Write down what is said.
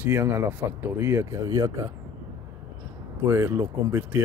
A la factoría que había acá, pues lo convirtieron.